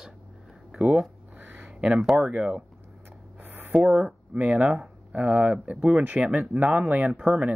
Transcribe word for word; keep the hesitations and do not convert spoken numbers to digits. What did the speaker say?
Cool. And Embargo. Four mana, uh, blue enchantment, non-land permanent.